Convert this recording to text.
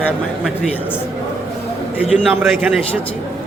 materials. এই জন্য আমরা এখানে এসেছি।